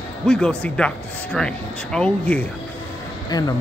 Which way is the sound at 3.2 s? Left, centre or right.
Centre.